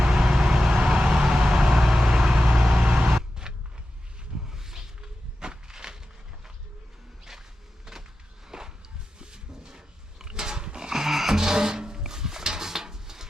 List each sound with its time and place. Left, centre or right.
0.0 s vehicle: centre
2.5 s vehicle: centre
2.7 s vehicle: right
3.4 s a sound: right
4.4 s a sound: centre
8.4 s music: right
9.1 s pig: right
10.8 s music: centre